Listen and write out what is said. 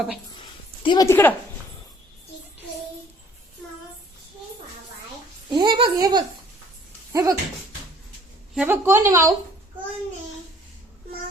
Bye, ते बघ तिकडं. हे बघ, हे बघ, हे बघ, हे बघ, कोण आहे माऊ? कोण आहे?